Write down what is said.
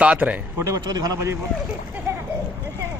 साथ रहें। छोटे बच्चों को दिखाना पड़ेगा।